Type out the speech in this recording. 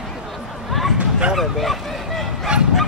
Der er det.